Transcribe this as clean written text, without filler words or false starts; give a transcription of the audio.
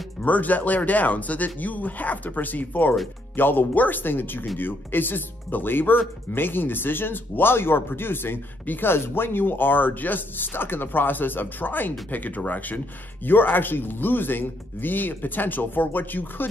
Merge that layer down so that you have to proceed forward. Y'all, the worst thing that you can do is just belabor making decisions while you are producing, because when you are just stuck in the process of trying to pick a direction, you're actually losing the potential for what you could